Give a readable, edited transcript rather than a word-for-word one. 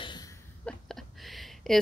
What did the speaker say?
Is